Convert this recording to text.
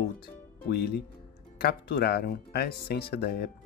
Willie capturaram a essência da época.